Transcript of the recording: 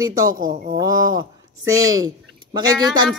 Dito ko. Oh, say. Makikita.